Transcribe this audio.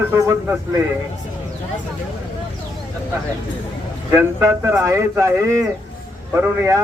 सोबत नसले, जनता तर आहेच आहे, परंतु या.